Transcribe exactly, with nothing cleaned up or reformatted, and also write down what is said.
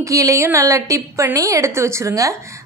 கீழேயும் நல்லா டிப் பண்ணி எடுத்து வச்சுருங்க.